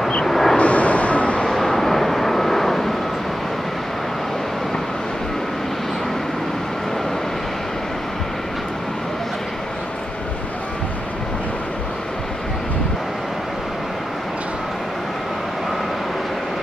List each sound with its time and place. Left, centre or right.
0.2 s vehicle: centre
0.6 s vehicle: left
1.5 s vehicle: centre